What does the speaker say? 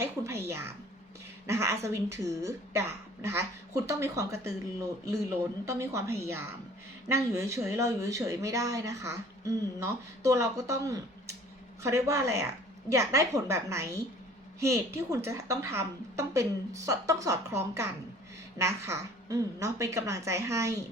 ให้คุณพยายาม นะคะอัศวินถือดาบนะคะ คุณต้องมีความกระตือรือร้น ต้องมีความพยายาม นั่งอยู่เฉยๆรออยู่เฉยๆไม่ได้นะคะเนาะตัวเราก็ต้อง เขาเรียกว่าอะไรอะอยากได้ผลแบบไหน เหตุที่คุณจะต้องทำต้องสอดคล้องกันนะคะเนาะเป็นกำลังใจให้